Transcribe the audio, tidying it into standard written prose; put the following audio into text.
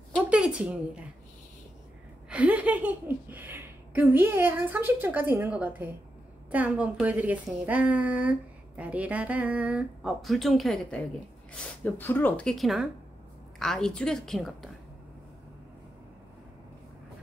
꼭대기층입니다. 그 위에 한 30층까지 있는 것 같아. 자, 한번 보여드리겠습니다. 따리라라. 불 좀 켜야겠다, 여기. 불을 어떻게 켜나? 아, 이쪽에서 켜는갑다.